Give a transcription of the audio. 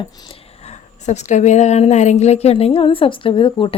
Subscribe ചെയ്ത് കാണുന്ന ആരെങ്കിലുമൊക്കെ ഉണ്ടെങ്കിൽ ഒന്ന് സബ്സ്ക്രൈബ് ചെയ്ത് കൂട്ടാൻ.